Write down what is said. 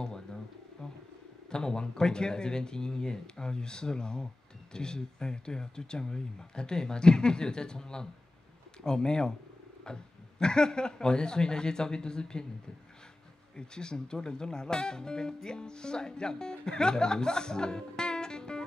玩呢。哦，他们玩够了，来这边听音乐。啊，也是了哦。对，就是哎，对啊，就这样而已嘛。啊，对，马姐，你不是有在冲浪？哦，没有。哦，那所以那些照片都是骗人的。哎，其实很多人都拿浪板那边呀帅这样。原来如此。